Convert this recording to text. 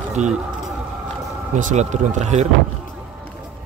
Jadi ini surat turun terakhir.